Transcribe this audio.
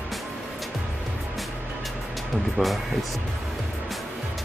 O, diba? It's